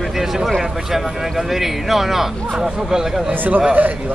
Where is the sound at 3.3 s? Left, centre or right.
Right.